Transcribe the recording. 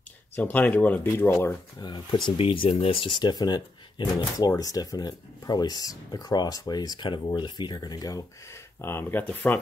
So I'm planning to run a bead roller, put some beads in this to stiffen it, and on the floor to stiffen it, probably across ways, kind of where the feet are going to go. I got the front